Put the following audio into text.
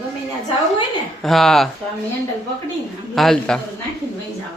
ગમે ત્યાં જવું હોય ને તો આમ હેન્ડલ પકડીને આમ હાલતા. નાખીને વહી જવાનું.